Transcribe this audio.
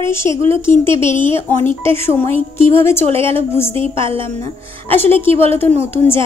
সেগুলো কিনতে বেরিয়ে অনেকটা সময় কিভাবে চলে গেল বুঝতেই পারলাম না। আসলে কি বলতো, নতুন।